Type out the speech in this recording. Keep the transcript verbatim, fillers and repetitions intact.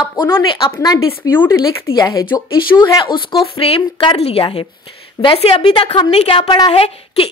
अब उन्होंने अपना डिस्प्यूट लिख दिया है, जो इशू है उसको फ्रेम कर लिया है। वैसे अभी तक हमने क्या पढ़ा है कि।